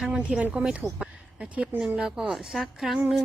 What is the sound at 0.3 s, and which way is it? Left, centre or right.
A woman's voice, right.